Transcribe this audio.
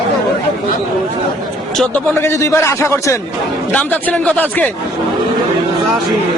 14-15 KG দুইবার আশা করছেন। দাম চাচ্ছিলেন কত আজকে?